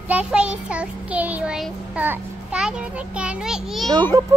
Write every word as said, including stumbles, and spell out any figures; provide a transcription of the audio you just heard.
That's why it's so scary when it's hot. Can I do it again with you? No, go.